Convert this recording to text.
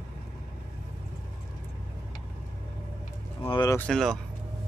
Mga warehouse nila oh.